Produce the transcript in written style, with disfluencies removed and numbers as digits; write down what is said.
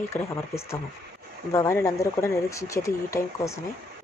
ఇక్కడ సమర్పిస్తాము. భవానీలందరూ కూడా నిరీక్షించేది ఈ టైం కోసమే.